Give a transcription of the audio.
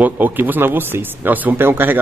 Ok, vou ensinar vocês. Ó, vocês vão pegar um carregador.